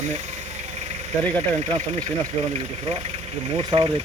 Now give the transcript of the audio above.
ಕರಿಘಟ್ಟ ವೆಂಕಟರಮಣ ಸ್ವಾಮಿ ಶ್ರೀನಿವಾಸ ದೇವರು ಅಂತ ಹೆಸರು. ಇದು 3000.